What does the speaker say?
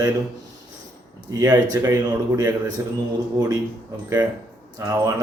എന്തായാലും ഈ ആഴ്ച കഴിയുന്നതോടുകൂടി ഏകദേശം ഒരു 100 കോടി ഒക്കെ ആവാൻ.